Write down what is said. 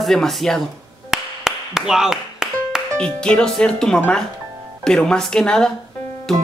Demasiado. ¡Wow! Y quiero ser tu mamá, pero más que nada, tu